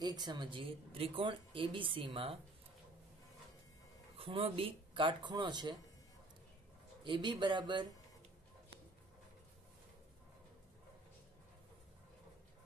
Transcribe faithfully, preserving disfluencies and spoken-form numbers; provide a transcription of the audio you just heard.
એક સમજીએ, ત્રિકોણ એબીસીમાં ખૂણો બી કાટખૂણો છે. એબી બરાબર.